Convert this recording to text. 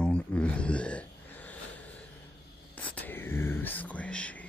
Ugh. It's too squishy.